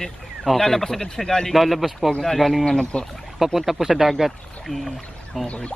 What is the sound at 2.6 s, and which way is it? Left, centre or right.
Speech, left.